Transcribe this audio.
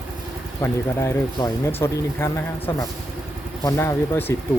วันนี้ก็ได้เริ่มปล่อยเงินสดอีกหนึ่งคันนะฮะสำหรับ Honda Wave 110 ตู